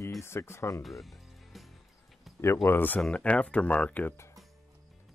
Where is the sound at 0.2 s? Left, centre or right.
Left.